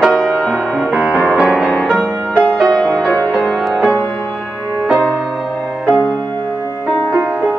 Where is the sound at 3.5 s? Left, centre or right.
Centre.